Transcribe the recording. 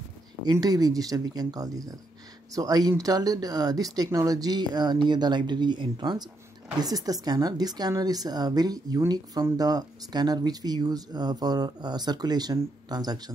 Entry register we can call this as. So I installed this technology near the library entrance. This is the scanner. This scanner is very unique from the scanner which we use for circulation transactions.